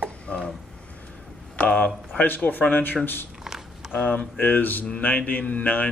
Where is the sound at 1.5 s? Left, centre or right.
Left.